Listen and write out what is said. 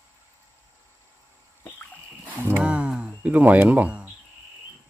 Nah, itu lumayan, Bang.